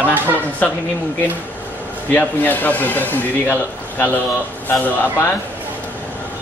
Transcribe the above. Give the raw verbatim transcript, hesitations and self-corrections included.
Karena kalau ngesok ini mungkin dia punya trouble tersendiri kalau kalau kalau apa.